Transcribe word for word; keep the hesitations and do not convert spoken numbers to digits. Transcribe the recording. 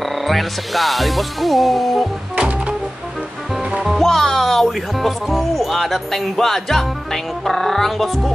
Keren sekali bosku. Wow, lihat bosku, ada tank baja, tank perang bosku.